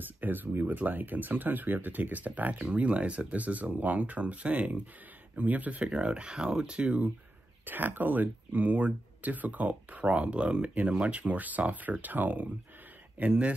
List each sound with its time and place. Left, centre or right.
0.0 s speech: right
2.6 s speech: right
7.6 s speech: right
13.3 s speech: right